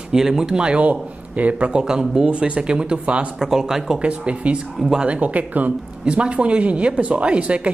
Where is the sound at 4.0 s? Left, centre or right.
Right.